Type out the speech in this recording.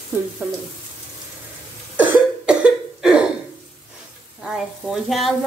Fundo também. Ai, hoje é as.